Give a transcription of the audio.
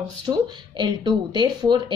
To L2. Therefore,